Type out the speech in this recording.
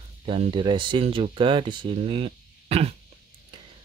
Dan di resin juga di sini.